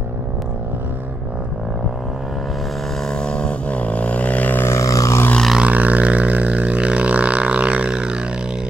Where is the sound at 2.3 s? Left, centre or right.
Centre; by 4.6 s left.